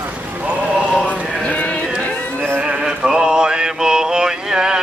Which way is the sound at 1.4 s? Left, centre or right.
Left.